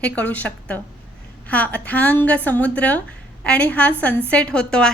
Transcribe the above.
हे कळू शकतं. हा अथांग समुद्र आणि हा सनसेट होतो आहे.